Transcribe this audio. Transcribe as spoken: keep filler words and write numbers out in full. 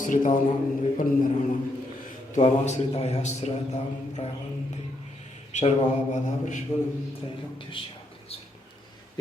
श्रितानां विपन्नराणां त्वामाश्रितायाश्रतां प्रयान्ति सर्वा बाधा प्रशमनं त्रैलोक्यस्य।